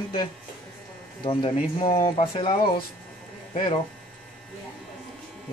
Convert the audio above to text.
Donde mismo pasé la 2, pero.